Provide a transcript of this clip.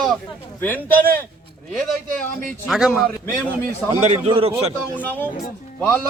వెంటనే ఏదైతే హామీ ఇచ్చిందో మేము మీ సమక్షంలో కోరుతా ఉన్నాము. వాళ్ళ.